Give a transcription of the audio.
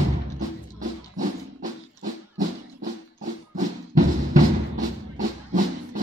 (no speech)